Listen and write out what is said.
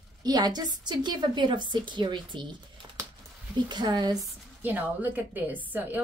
Yeah, just to give a bit of security, because, you know, look at this. So